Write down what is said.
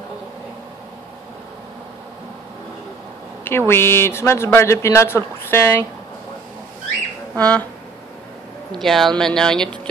Ok, oui, tu mets du beurre de peanut sur le coussin. Hein? Regarde maintenant, il y a tout.